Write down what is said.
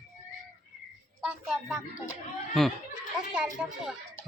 रस्त्याला टाकतो. रस्त्याला टाकतो.